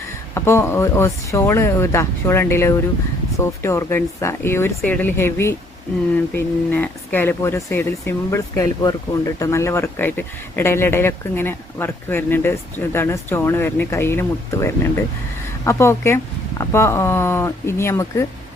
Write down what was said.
അപ്പോൾ ഷോള് ഇതാ, ഷോൾ ഉണ്ടല്ലേ, ഒരു സോഫ്റ്റ് ഓർഗൻസ. ഈ ഒരു സൈഡിൽ ഹെവി പിന്നെ സ്കാലപ്പ്, ഓരോ സൈഡിൽ സിമ്പിൾ സ്കാലപ്പ് വർക്കും ഉണ്ട് കേട്ടോ. നല്ല വർക്കായിട്ട് ഇടയിലിടയിലൊക്കെ ഇങ്ങനെ വർക്ക് വരുന്നുണ്ട്. ഇതാണ് സ്റ്റോൺ വരുന്നത്, കയ്യിൽ മുത്ത് വരുന്നുണ്ട്. അപ്പോൾ ഓക്കെ, അപ്പോൾ ഇനി നമുക്ക്